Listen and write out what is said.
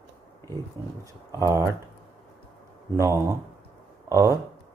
1 8 9 और।